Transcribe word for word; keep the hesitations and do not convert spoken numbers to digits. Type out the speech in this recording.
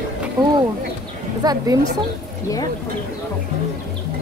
Oh, is that dim sum? Yeah.